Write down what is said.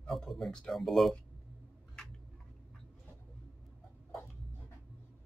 I'll put links down below.